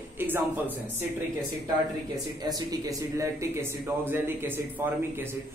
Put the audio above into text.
Examples हैं citric acid, tartaric acid, acetic acid, lactic acid, oxalic acid, formic acid.